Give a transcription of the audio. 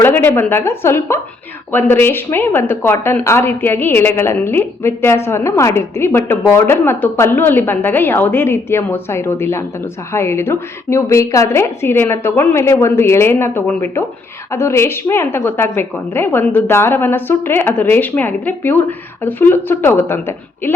ಒಳಗಡೆ ಬಂದಾಗ ಸ್ವಲ್ಪ ಒಂದು ರೇಷ್ಮೆ, ಒಂದು ಕಾಟನ್, ಆ ರೀತಿಯಾಗಿ ಎಳೆಗಳಲ್ಲಿ ವ್ಯತ್ಯಾಸವನ್ನು ಮಾಡಿರ್ತೀವಿ. ಬಟ್ ಬಾರ್ಡರ್ ಮತ್ತು ಪಲ್ಲು ಅಲ್ಲಿ ಬಂದಾಗ ಯಾವುದೇ ರೀತಿಯ ಮೋಸ ಇರೋದಿಲ್ಲ ಅಂತಲೂ ಸಹ ಹೇಳಿದರು. ನೀವು ಬೇಕಾದರೆ ಸೀರೆನ ತೊಗೊಂಡ್ಮೇಲೆ ಒಂದು ಎಳೆಯನ್ನು ತೊಗೊಂಡ್ಬಿಟ್ಟು ಅದು ರೇಷ್ಮೆ ಅಂತ ಗೊತ್ತಾಗಬೇಕು ಅಂದರೆ ಒಂದು ದಾರವನ್ನು ಸುಟ್ಟರೆ ಅದು ರೇಷ್ಮೆ ಆಗಿದ್ರೆ ಪ್ಯೂರ್, ಅದು ಫುಲ್ ಸುಟ್ಟೋಗುತ್ತಂತೆ. ಇಲ್ಲ.